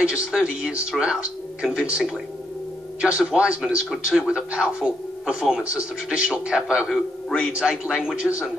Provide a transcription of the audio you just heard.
Ages 30 years throughout, convincingly. Joseph Wiseman is good too, with a powerful performance as the traditional capo who reads 8 languages and